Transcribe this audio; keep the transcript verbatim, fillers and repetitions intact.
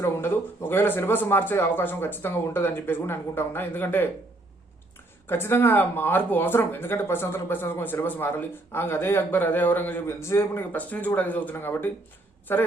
ఉండదు. ఒకవేళ సిలబస్ మార్చే అవకాశం ఖచ్చితంగా ఉంటుంది అని చెప్పేసి కూడా నేను అనుకుంటా ఉన్నా. ఎందుకంటే ఖచ్చితంగా మార్పు అవసరం. ఎందుకంటే పది సంవత్సరాలు పది సంవత్సరాలు సిలబస్ మారాలి. అదే అక్బర్, అదే ఔరంగజేబు, ఎంతసేపు నీకు ఫస్ట్ నుంచి కూడా అదే చదువుతున్నాం కాబట్టి సరే.